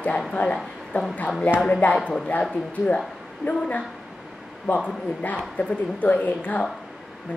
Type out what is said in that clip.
จรย์เพราะอะไรต้องทำแล้วและได้ผลแล้วจึงเชื่อรู้นะ บอกคนอื่นได้แต่พอถึงตัวเองเข้า